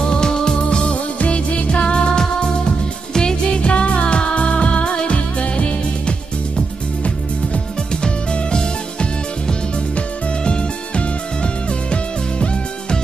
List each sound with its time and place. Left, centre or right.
0.0 s music: left
8.0 s music: left